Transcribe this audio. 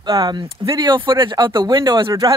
video footage out the window as we're driving.